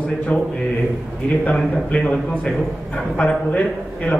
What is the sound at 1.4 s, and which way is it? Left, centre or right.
A man's voice, left.